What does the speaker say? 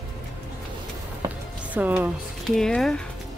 So here.